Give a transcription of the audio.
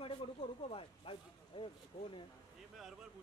Madam को रुको रुको भाई भाई, अरे कौन है? ये मैं हर बार।